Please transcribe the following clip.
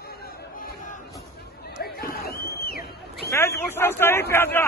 Pede pro chão sair, pedra!